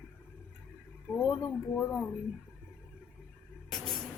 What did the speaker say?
போதும் போதும் அப்படின்னு.